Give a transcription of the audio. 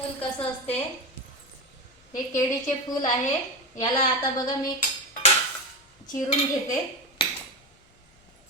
फूल कसं असते, हे केळीचे फूल आहे. याला आता बघा मी चिरून घेते.